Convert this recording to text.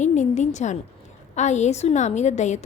నిందించాను. ఆ యేసు నా మీద దయతో.